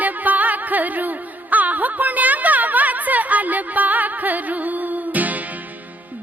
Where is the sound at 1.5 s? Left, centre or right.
Right.